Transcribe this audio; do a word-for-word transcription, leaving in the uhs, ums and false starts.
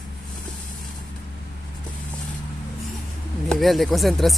Nivel de concentración.